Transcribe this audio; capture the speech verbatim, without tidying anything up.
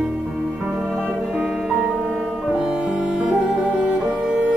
(no speech)